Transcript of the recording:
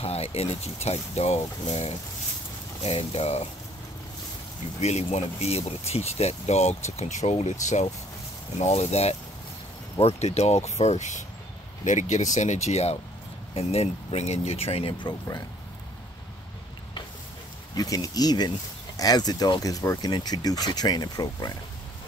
High energy type dog, man. And you really want to be able to teach that dog to control itself and all of that. Work the dog first. Let it get its energy out, and then bring in your training program. You can even, as the dog is working, introduce your training program.